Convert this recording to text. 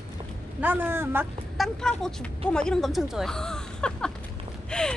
나는 막 땅 파고 죽고 막 이런 거 엄청 좋아해.